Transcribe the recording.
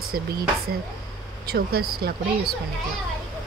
Beads, சோக்கர்ஸ்லாம் கூட use பண்ணிக்கலாம்.